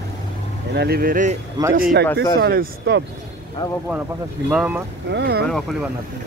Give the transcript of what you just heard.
Inalibere. Just like this one is stopped. Hapo hapo wanapasa simama. Ah. Wale wakule wanapita.